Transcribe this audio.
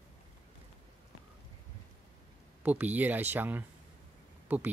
不比夜来香，不比。